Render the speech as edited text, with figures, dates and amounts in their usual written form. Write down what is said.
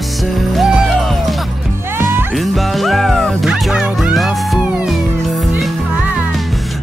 Une balade au cœur de la foule.